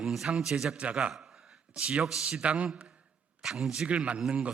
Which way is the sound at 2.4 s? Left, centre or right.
Right.